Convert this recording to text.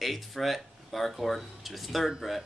8th fret bar chord to 3rd